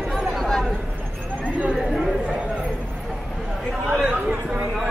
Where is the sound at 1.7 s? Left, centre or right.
Centre.